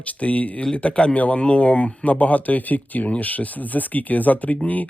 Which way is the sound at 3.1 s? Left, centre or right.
Left.